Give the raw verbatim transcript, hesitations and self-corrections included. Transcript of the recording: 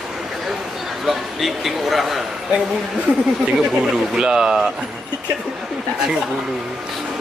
Sebab dia tengok orang lah. Tengok bulu. Tengok bulu pula. Tengok bulu.